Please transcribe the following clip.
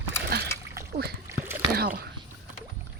อุ้ย ไปเฮา